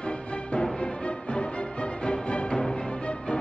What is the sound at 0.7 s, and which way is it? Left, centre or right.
Music, left.